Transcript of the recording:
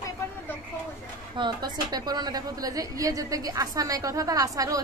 ହଁ, ତ ସେ ପେପର ମାନେ ଦେଖଉଥିଲେ ଯେ ଇଏ ଯେତିକି ଆଶା ନାଇଁ କଥା, ତାର ଆଶାରୁ।